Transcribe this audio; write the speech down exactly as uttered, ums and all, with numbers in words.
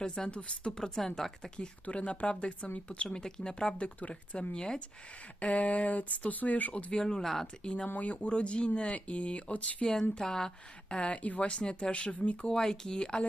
Prezentów w stu procentach, takich, które naprawdę chcą mi potrzebne, takich naprawdę, które chcę mieć, e, stosuję już od wielu lat i na moje urodziny, i od święta, e, i właśnie też w Mikołajki, ale